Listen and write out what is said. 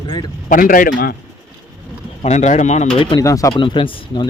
12 ஆகிடுமா? 12 ஆகிடுமா? நம்ம வெயிட் பண்ணி தான் சாப்பிடணும் ஃப்ரெண்ட்ஸ். இங்கே வந்து.